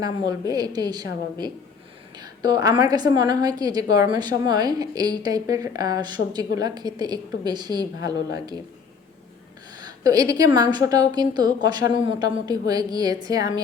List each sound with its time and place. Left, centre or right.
0.0 s a woman's voice: centre
9.7 s a woman's voice: centre